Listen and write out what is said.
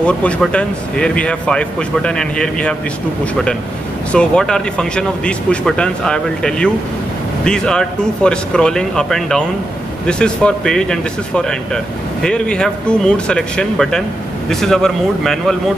Four push buttons, here we have five push button, and here we have these two push button. So what are the function of these push buttons, I will tell you. These are two for scrolling up and down. This is for page and this is for enter. Here we have two mode selection button. This is our mode, manual mode.